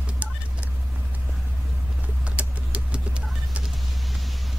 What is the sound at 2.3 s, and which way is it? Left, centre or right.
Vehicle, right.